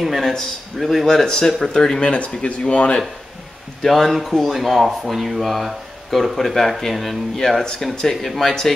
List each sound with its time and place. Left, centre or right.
0.0 s speech: centre
1.0 s speech: centre
2.0 s speech: left
3.8 s speech: centre
8.3 s speech: centre